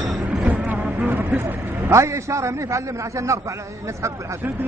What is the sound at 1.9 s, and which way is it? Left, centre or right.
A man's voice, right.